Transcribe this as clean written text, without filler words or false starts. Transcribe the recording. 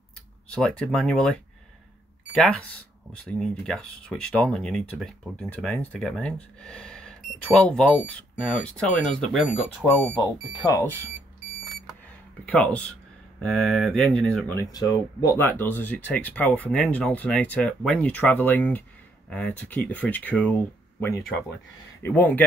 Selected manually. Gas, obviously you need your gas switched on and you need to be plugged into mains to get mains. 12 volt. Now it's telling us that we haven't got 12 volt because the engine isn't running. So what that does is it takes power from the engine alternator when you're travelling to keep the fridge cool when you're travelling. It won't get